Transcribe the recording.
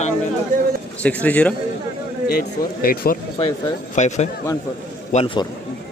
630. 84. 84. 55. 55. 14. 14.